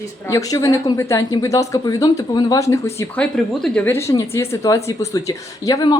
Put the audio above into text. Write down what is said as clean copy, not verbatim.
Якщо ви некомпетентні, будь ласка, повідомте повноважних осіб, хай прибудуть для вирішення цієї ситуації по суті. Я вимагаю.